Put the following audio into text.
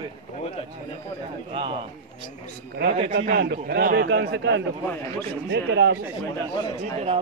Karabeka kando, karabeka nse kando. Nekerabu.